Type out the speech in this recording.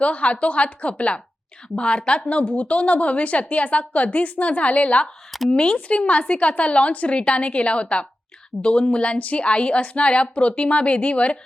हातोहात खपला. भारतात न भूतो न भविष्यती असा कधीच न झालेला मेन स्ट्रीम मासिकाचा लॉन्च रिटाने केला होता. दोन मुलांची आई असणाऱ्या प्रोतिमा बेदीवर.